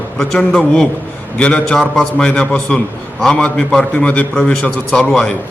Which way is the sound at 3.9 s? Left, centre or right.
Left.